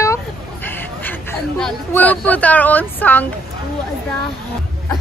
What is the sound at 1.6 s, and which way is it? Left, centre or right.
Speech, centre.